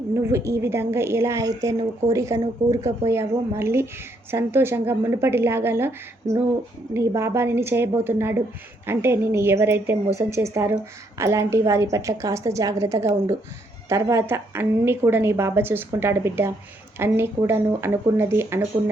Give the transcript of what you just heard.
నువ్వు ఈ విధంగా ఎలా అయితే నువ్వు కోరికను కోరుకపోయావో మళ్ళీ సంతోషంగా మునుపటిలాగా నువ్వు నీ బాబా నిన్ను చేయబోతున్నాడు. అంటే నిన్ను ఎవరైతే మోసం చేస్తారో అలాంటి వారి పట్ల కాస్త జాగ్రత్తగా ఉండు. తర్వాత అన్నీ కూడా నీ బాబా చూసుకుంటాడు బిడ్డ. అన్నీ కూడా నువ్వు అనుకున్నది.